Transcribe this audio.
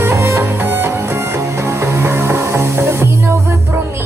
Рубіновий.